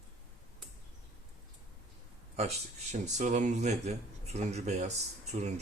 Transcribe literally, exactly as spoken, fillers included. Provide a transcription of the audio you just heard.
Açtık. Şimdi sıralamamız neydi? Turuncu beyaz, turuncu.